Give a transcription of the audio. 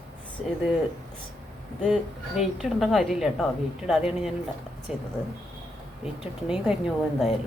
ഇത് വെയിറ്റ് ഇടേണ്ട കാര്യമില്ല കേട്ടോ. വെയിറ്റ് ഇടാതെയാണ് ഞാൻ ചെയ്തത്. വെയിറ്റ് ഇട്ടിട്ടുണ്ടെങ്കിൽ കരിഞ്ഞു പോകും എന്തായാലും.